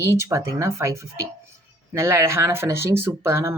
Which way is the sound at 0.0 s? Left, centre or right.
Right.